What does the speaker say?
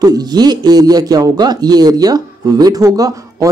तो ये एरिया क्या होगा, ये एरिया वेट होगा। और